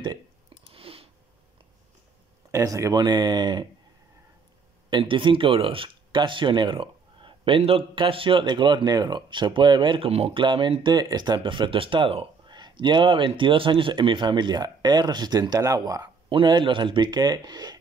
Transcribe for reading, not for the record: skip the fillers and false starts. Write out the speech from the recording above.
Ese que pone 25 euros, Casio negro. Vendo Casio de color negro. Se puede ver como claramente está en perfecto estado. Lleva 22 años en mi familia. Es resistente al agua. Una vez lo salpiqué.